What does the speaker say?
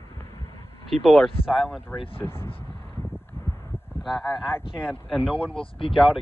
People are silent racists. And I can't, and no one will speak out.